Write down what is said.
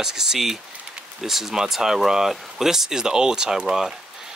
As you can see, this is my tie rod. Well, this is the old tie rod.